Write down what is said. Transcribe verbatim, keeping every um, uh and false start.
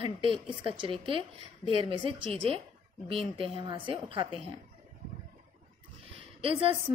घंटे इस कचरे के ढेर में से चीजें बीनते हैं, वहां से उठाते हैं। Is a.